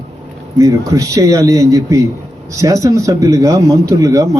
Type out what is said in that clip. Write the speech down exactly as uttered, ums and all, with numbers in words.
మీరు కృషి చేయాలి అని చెప్పి శాసనసభ్యులుగా, మంత్రులుగా.